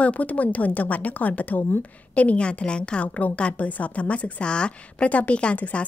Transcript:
อพุทธมณฑลจังหวัดนครปฐมได้มีงานแถลงข่าวโครงการเปิดสอบธรรมศึกษา ประจำปีการศึกษา